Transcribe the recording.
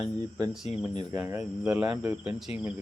வாங்கி பென்சிங் பண்ணியிருக்காங்க. இந்த லேண்டு பென்சிங் பண்ணி.